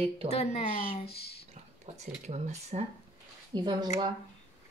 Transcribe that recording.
Azeitonas. Pronto, pode ser aqui uma maçã. E vamos lá.